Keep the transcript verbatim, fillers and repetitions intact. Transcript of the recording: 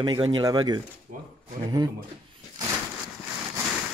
Még annyi levegő? Van? Van uh-huh.